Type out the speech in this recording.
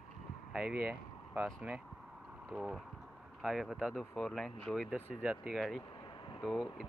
Highway है पास में। तो हाईवे बता दूँ, 4 लाइन, दो इधर से जाती गाड़ी, दो इधर।